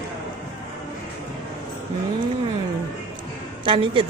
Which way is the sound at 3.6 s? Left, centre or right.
Right.